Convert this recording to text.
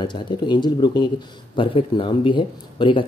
चाहते हैं तो एंजल ब्रोकिंग एक परफेक्ट नाम भी है और एक।